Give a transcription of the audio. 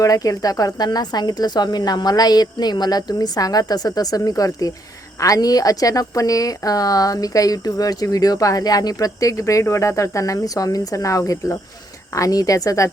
वडा केलता करताना सांगितलं स्वामींना, मला येत नाही, मला तुम्ही सांगा तसं तसं मी करते. आणि अचानकपणे मी काही यूट्यूबवरचे व्हिडिओ पाहिले आणि प्रत्येक ब्रेड वडा तळताना मी स्वामींचं नाव घेतलं आणि त्याचं.